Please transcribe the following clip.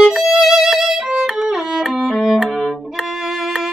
(no speech)